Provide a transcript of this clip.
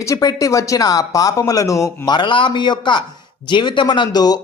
విడిచిపెట్టి వచ్చిన పాపములను మరలా మీ యొక్క జీవితమునందు.